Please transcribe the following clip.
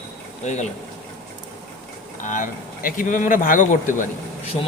হয়ে গেল। আর একইভাবে আমরা ভাগও করতে পারি। সমান।